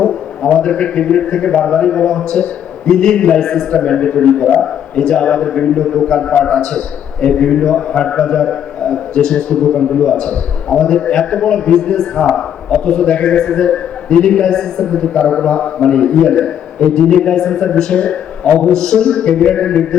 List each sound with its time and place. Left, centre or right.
0.0 s a man's voice: centre